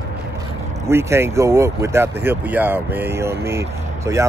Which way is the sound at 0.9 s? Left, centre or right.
Centre.